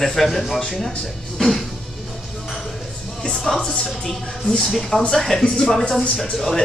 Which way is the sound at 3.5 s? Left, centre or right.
Centre.